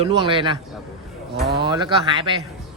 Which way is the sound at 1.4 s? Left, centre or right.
Right.